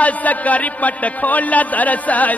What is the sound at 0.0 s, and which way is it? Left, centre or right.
A man's voice, left.